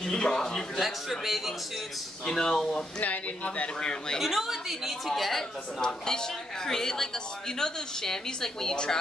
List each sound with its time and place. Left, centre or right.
0.0 s a woman's voice: centre
1.2 s speech: centre
2.2 s a woman's voice: centre
3.0 s speech: left
4.2 s speech: centre
5.8 s a woman's voice: centre